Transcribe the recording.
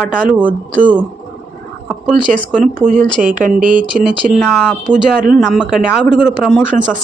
ఆటాలు వద్దు. అప్పులు చేసుకొని పూజలు చేయకండి. చిన్న చిన్న పూజారులు నమ్మకండి. ఆవిడ కూడా ప్రమోషన్స్.